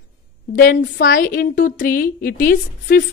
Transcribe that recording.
Then 5 into 3, it is 15.